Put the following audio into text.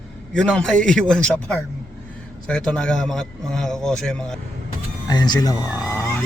Yun ang maiiwan sa farm. So ito na mga kakose, mga ayan sila. Wow.